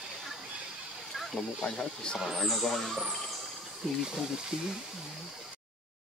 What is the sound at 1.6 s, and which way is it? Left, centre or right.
Speech, centre.